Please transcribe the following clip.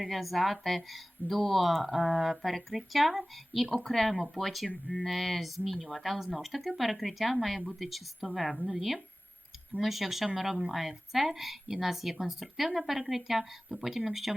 Прив'язати до перекриття і окремо потім не змінювати. Але знову ж таки, перекриття має бути чистове в нулі. Тому що якщо ми робимо AFC і у нас є конструктивне перекриття, то потім, якщо